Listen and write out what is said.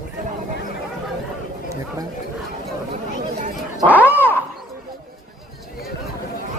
ఎక్కడ? ఆ!